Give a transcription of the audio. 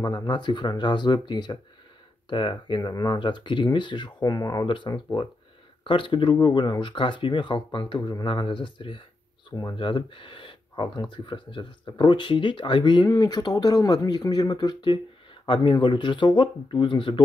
Мына цифраны жазып деген сияқты. Так, енді мынаны жазып керек емес, уже home аударсаңыз болады. Карточка другой, уже Каспий мен Халық банкті уже мынаған жазасыздар, иә, сумманы жазып, алдыңғы цифрасын жазасыздар. Прочие дейді. IBAN мен че то аудара алмадым 2024-те. Обмен валюты жасауға болады өзіңіз.